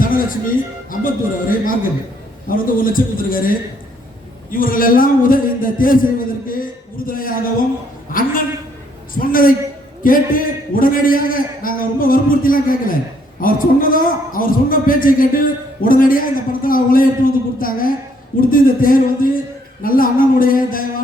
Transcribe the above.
Dhanalakshmi Ambattur our market, அவர் வந்து 1 லட்சம் கொடுத்துருக்காரு. இவர்கள் எல்லாம் இந்த தேர் செய்வதற்கு உறுதுணையாகவும் அண்ணன் சொன்னதை கேட்டு உடனடியாக, நாங்கள் ரொம்ப வற்புறுத்திலாம் கேட்கல, அவர் சொன்னதும் அவர் சொன்ன பேச்சை கேட்டு உடனடியாக இந்த பணத்தை அவங்களே எடுத்து வந்து கொடுத்தாங்க. கொடுத்து இந்த தேர் வந்து நல்ல அண்ணனுடைய தயவால்.